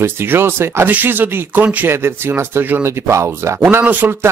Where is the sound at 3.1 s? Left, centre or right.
Right.